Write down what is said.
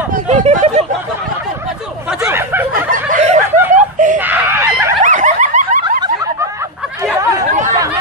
Pacul, pacul, pacul, pacul.